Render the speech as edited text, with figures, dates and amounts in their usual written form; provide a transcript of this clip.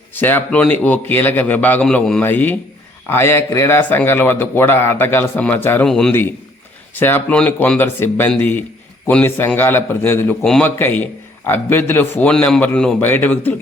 శాప్లోని ఓ కీలక విభాగంలో ఉన్నాయి. ఆయా క్రీడా సంఘాల వద్ద కూడా ఆటగాళ్ల సమాచారం ఉంది. శాప్లోని కొందరు సిబ్బంది, కొన్ని సంఘాల ప్రతినిధులు కుమ్మక్కై అభ్యర్థుల ఫోన్ నెంబర్లను బయట వ్యక్తులకు.